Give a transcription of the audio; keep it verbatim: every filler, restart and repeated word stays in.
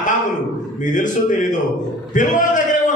కాకులు మీకు తెలుసో తెలీదో, పిల్లల దగ్గర.